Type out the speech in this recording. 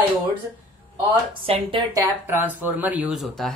Diodes और centre tap transformer use होता है।